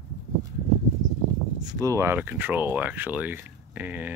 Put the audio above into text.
It's a little out of control, actually. And